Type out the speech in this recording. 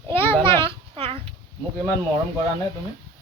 দিবা ন? মোক ইমান মৰম কৰা নে তুমি?